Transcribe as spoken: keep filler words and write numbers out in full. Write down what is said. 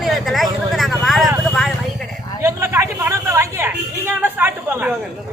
மாநிலத்துல இருந்து நாங்க வாழறதுக்கு வாழ வழி கிடையாது. எங்களை காட்டி பணத்தை வாங்கி நீங்க என்ன சாப்பிட்டு போங்க.